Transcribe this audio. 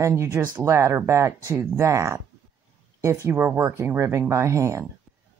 And you just ladder back to that if you were working ribbing by hand.